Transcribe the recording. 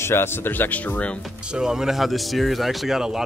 So there's extra room. So I'm gonna have this series. I actually got a lot